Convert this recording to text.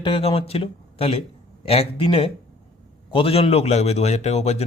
টাকা কামাচ্ছিল। তাহলে একদিনে কতজন লোক লাগবে 2000 টাকা উপার্জন?